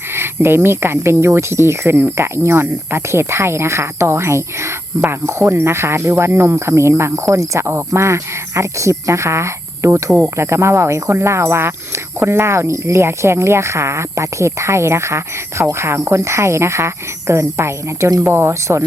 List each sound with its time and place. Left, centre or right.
0.1 s speech: right